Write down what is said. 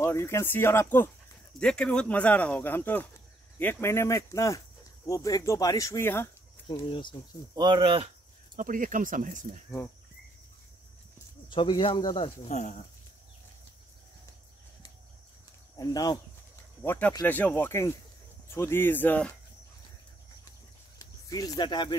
और you can see, और आपको देख के भी बहुत मज़ा आ रहा होगा। हम तो एक महीने में इतना वो एक दो बारिश हुई यहाँ और हाँ, पर ये कम समय है इसमें। हाँ, 6 बीघा में ज़्यादा है। हाँ। And now what a pleasure walking through these fields that have been.